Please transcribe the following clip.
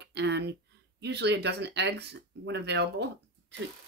And usually a dozen eggs when available to